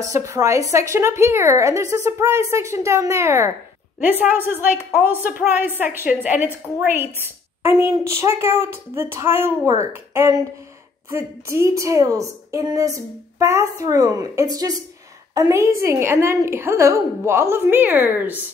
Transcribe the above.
Surprise section up here, and there's a surprise section down there. This house is like all surprise sections, and it's great. I mean, check out the tilework and the details in this bathroom. It's just amazing. And then, hello, wall of mirrors.